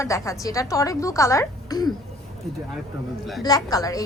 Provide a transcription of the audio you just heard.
দেখাচ্ছি, এটা টরে ব্লু কালার, এটা আরেকটা হবে black. Black colour.